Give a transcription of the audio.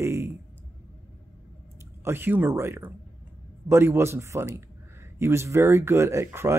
a humor writer, but he wasn't funny. He was very good at crying.